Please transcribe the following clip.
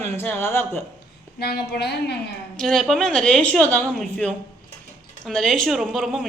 நினச்சேன், நல்லா தான் இருக்குது. நாங்கள் போனதை நாங்கள் இதில் எப்போவுமே அந்த ரேஷியோ தாங்க முக்கியம். அந்த ரேஷியோ ரொம்ப ரொம்ப.